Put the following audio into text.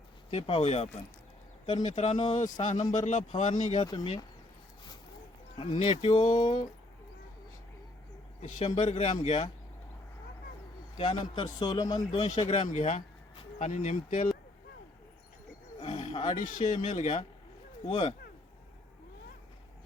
ते पाहूया आपण. तर मित्रांनो, 6 नंबरला फवारणी घ्या तुम्ही. नेटिओ 100 ग्रॅम घ्या, त्यानंतर सोलोमन 200 ग्रॅम घ्या आणि निमतेल 250 ml घ्या व.